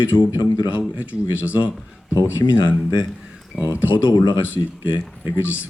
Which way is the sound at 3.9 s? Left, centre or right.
Left.